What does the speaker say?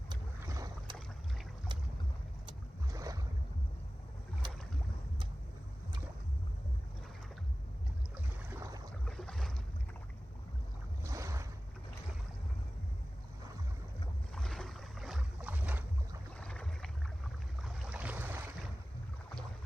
(no speech)